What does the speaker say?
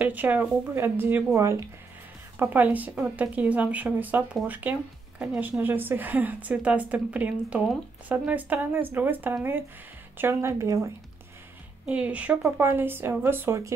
Встречаю обувь от Desigual. Попались вот такие замшевые сапожки. Конечно же, с их цветастым принтом. С одной стороны, с другой стороны черно-белый. И еще попались высокие.